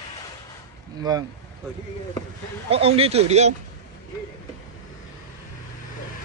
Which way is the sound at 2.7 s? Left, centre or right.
Centre.